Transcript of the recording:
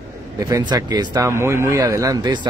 Defensa que está muy muy adelante. Está